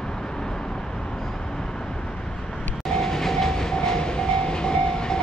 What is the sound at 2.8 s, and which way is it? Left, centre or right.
Train, centre.